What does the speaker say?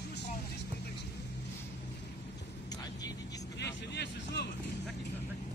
Резче, резче, Жова!